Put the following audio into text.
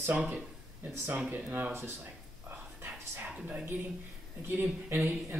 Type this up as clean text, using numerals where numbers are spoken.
Sunk it. It sunk it, and I was just like, oh, did that just happen? Did I get him? I get him? And